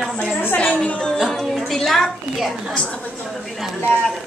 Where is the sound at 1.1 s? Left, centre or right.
Centre.